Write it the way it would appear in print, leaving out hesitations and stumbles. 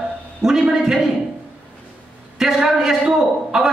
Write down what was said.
उनी पनि थिए नि। त्यसकारण यस्तो।